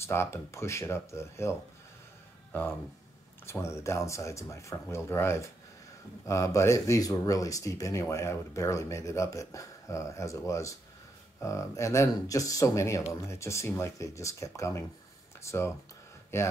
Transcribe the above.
Stop and push it up the hill. It's one of the downsides of my front wheel drive. But these were really steep anyway. I would have barely made it up it as it was. And then just so many of them, it just seemed like they just kept coming. So yeah.